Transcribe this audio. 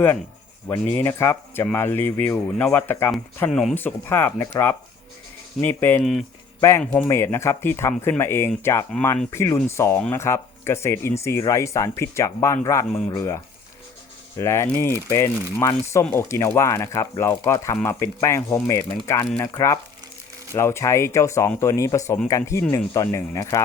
อนๆวันนี้นะครับจะมารีวิวนวัตกรรมขนมสุขภาพนะครับ นี่เป็นแป้งโฮมเมดนะครับที่ทำขึ้นมาเองจากมันพิรุณ2นะครับเกษตรอินทรีย์ไร้สารพิษจากบ้านราชเมืองเรือ และนี่เป็นมันส้มโอกินาวานะครับเราก็ทำมาเป็นแป้งโฮมเมดเหมือนกันนะครับ เราใช้เจ้า 2 ตัวนี้ผสมกันที่ 1 ต่อ 1 นะครับ